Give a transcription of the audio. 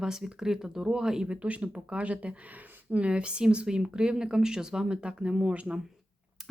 Вас відкрита дорога, і ви точно покажете всім своїм кривдникам, що з вами так не можна.